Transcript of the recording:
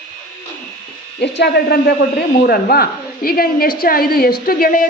ಎಷ್ಟು ಚಾಕ್ಲೇಟ್ ಅಂತ ಕೊಟ್ರಿ? ಮೂರಲ್ವಾ? ಈಗ ಇನ್ನೆಷ್ಟು, ಇದು ಎಷ್ಟು ಗೆಳೆಯ.